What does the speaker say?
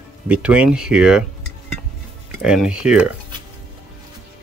Between here and here.